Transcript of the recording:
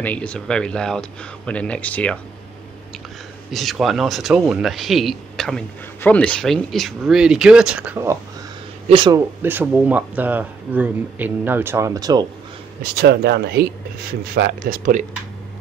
Heaters are very loud when they're next to you. This is quite nice at all, and the heat coming from this thing is really good. God. This will warm up the room in no time at all. Let's turn down the heat. In fact, let's put it.